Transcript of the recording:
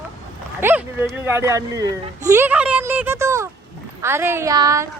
अरे, तिने वेगळी गाडी आणली. ही गाडी आणली का तू? अरे यार.